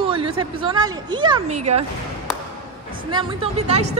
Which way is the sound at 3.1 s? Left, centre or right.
Centre.